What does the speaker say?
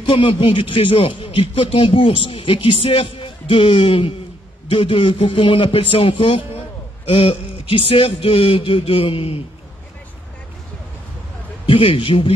Comme un bon du trésor qu'il cote en bourse et qui sert de comment on appelle ça encore, qui sert de purée, j'ai oublié.